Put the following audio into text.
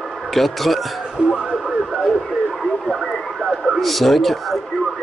4, 5.